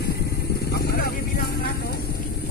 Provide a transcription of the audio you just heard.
Kalau dia bilang 100.